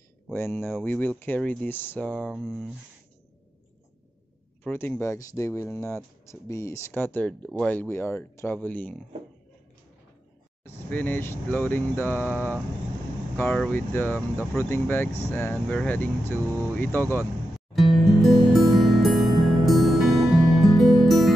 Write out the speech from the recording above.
When we will carry these fruiting bags, they will not be scattered while we are traveling. Just finished loading the car with the fruiting bags, and we're heading to Itogon.